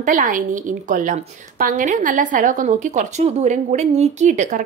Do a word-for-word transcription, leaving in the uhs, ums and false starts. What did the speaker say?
Layani in Kollam. അപ്പം അങ്ങനെ നല്ല സ്ഥലമൊക്കെ നോക്കി കുറച്ച് ദൂരം കൂടെ നീക്കിയിട്ട്.